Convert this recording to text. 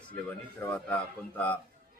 లేవని, తర్వాత కొంత.